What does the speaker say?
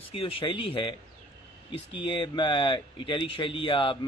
इसकी जो शैली है, इसकी ये इटैलिक शैली या